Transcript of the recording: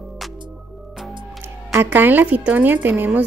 Acá en la fitonia tenemos